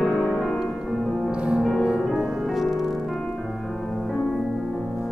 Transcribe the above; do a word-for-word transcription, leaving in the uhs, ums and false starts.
(no speech)